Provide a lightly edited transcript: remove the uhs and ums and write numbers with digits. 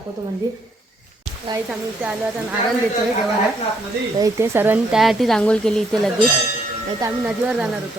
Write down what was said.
दाखवतो मंदिर. गाईच, आम्ही इथे आलो, आता नारळ देतोय देवाला. तर इथे सर्वांनी त्यासाठीच आंघोळ केली इथे लगेच, नाही तर आम्ही नदीवर जाणार होतो.